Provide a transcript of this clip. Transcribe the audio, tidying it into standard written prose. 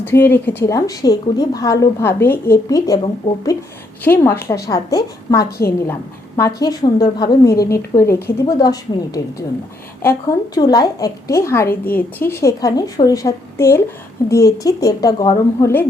ধুয়ে রেখেছিলাম সেগুলি ভালোভাবে এপিঠ এবং ওপিঠ সেই মশলার সাথে মাখিয়ে নিলাম। মাখিয়ে সুন্দরভাবে মেরিনেট করে রেখে দিব 10 মিনিটের জন্য। এখন চুলায় একটি হাঁড়ি দিয়েছি, সেখানে সরিষার তেল দিয়েছি। তেলটা গরম হলে